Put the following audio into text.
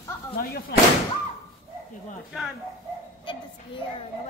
Uh-oh. Now you're flying. Yeah, go on. It disappeared.